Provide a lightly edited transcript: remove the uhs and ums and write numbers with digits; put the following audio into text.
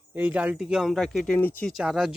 এই ডালটিকে আমরা কেটে নিচ্ছি চারা।